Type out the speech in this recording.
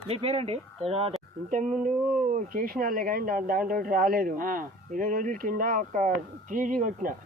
మీ పేరండి? తర్వాత ఇంతకుముందు చేసిన వాళ్ళే కానీ దాంతో రాలేదు. 20 రోజుల కింద ఒక 3G కొట్టిన.